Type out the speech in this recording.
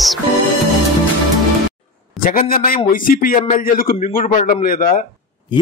జగన్ నిర్ణయం వైసీపీ ఎమ్మెల్యేలకు మింగుడు పడడం లేదా?